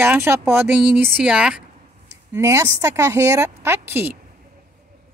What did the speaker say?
Já podem iniciar nesta carreira aqui.